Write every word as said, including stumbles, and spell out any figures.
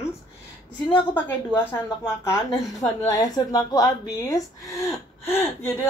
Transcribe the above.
Di sini aku pakai dua sendok makan dan vanilla essence aku habis. Jadi